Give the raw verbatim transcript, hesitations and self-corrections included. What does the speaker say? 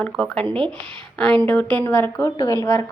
అనుకోకండి. And ten వరకు, twelve వరకు.